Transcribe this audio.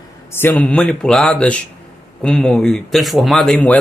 Sendo manipuladas, como transformadas em moeda.